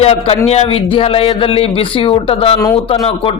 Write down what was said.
ಕನ್ಯಾ ವಿದ್ಯಾಲಯದಲ್ಲಿ ಬಿಸಿಯೂಟದ ನೂತನ.